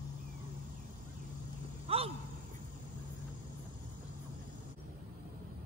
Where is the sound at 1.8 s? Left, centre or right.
Right.